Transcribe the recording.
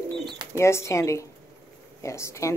Yes, Tandy. Yes, Tandy.